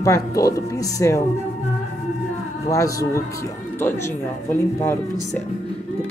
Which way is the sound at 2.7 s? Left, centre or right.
Centre.